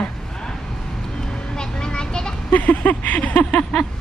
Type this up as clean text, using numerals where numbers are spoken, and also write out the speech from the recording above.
Batman aja dah.